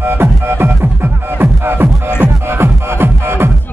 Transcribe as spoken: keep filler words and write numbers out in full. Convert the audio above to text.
(no speech)